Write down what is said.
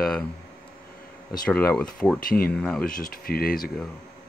I started out with 14, and that was just a few days ago.